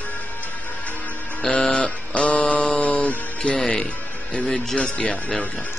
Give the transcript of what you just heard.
Okay. If it just, yeah, there we go.